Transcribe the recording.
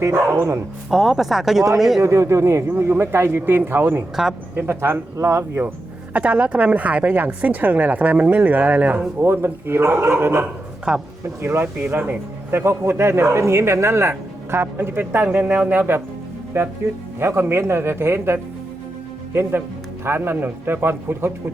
ตีนเขานั่น อ๋อปราสาทก็อยู่ตรงนี้ อยู่นี่อยู่ไม่ไกลอยู่ตีนเขานี่ ครับ เป็นประธานรอบอยู่ อาจารย์แล้วทำไมมันหายไปอย่างสิ้นเชิงเลยล่ะทำไมมันไม่เหลืออะไรเลยล่ะ โอ้ยมันกี่ร้อยปีแล้วนะ ครับ มันกี่ร้อยปีแล้วนี่แต่เขาขุดได้เนี่ยเป็นหินแบบนั้นแหละ ครับ มันจะไปตั้งในแนวแบบที่แถวเขมรน่ะแต่เห็นแต่ฐานมันน่ะแต่ก่อนขุดเขาขุด